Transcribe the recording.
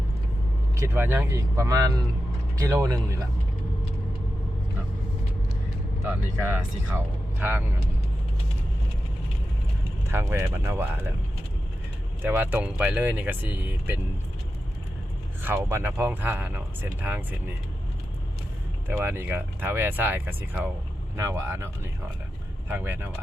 คิดว่ายังอีกประมาณกิโลหนึ่งนี่ละ เนาะ ตอนนี้ก็สิเข้าทางแวบ้านนาหวาแล้ว แต่ว่าตรงไปเลยนี่ก็สิเป็น เขาบรรณพองท่าเนาะเส้นทางเส้นนี้ แต่ว่านี่ก็ถ้าแวซ้ายก็สิเข้านาหวาเนาะนี่ฮอดแล้วทางแวนาหวา